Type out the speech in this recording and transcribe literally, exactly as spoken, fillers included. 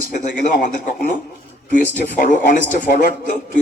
পেতে গেলেও আমাদের কখনো two step forward, one step forward তো টু।